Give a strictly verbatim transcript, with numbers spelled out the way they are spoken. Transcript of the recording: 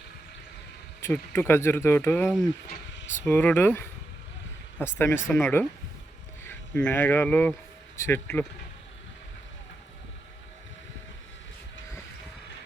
చుట్టూ ఖర్జూర తోట, సూర్యుడు అస్తమిస్తున్నాడు, మేఘాలు, చెట్లు.